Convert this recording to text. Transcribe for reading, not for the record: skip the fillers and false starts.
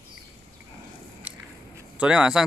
昨天晚上。